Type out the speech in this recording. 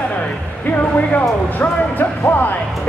Here we go, trying to climb.